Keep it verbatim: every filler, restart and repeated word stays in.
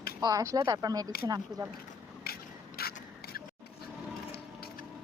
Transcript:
ও আসলে তারপর মেডিসিন আনতে যাবো।